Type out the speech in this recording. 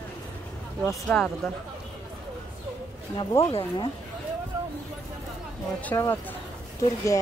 Jos verda. Nebloga, ne? O čia vat.